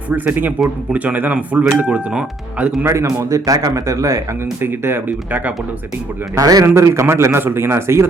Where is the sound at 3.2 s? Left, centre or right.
Right.